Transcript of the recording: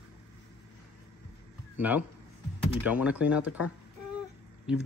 No? You don't want to clean out the car? You've